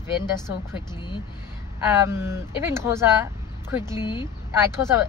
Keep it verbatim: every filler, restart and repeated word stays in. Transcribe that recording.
Venda so quickly. Um, even Xhosa quickly. Uh, Xhosa.